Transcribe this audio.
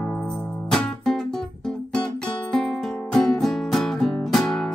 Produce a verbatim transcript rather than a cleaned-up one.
(no speech)